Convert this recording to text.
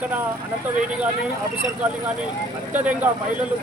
అనంతవేణి కానీ officer colony కానీ అత్యధికంగా మహిళలు.